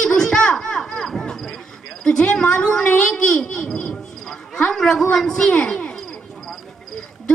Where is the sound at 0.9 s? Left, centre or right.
Centre.